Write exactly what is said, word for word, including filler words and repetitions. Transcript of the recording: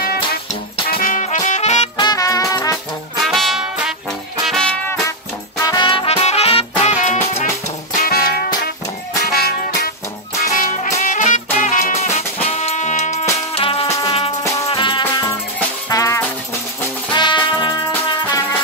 (no speech)